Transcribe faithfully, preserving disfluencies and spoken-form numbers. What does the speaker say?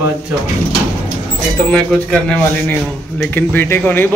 जाओ, नहीं तो मैं कुछ करने वाली नहीं हूँ, लेकिन बेटे को नहीं।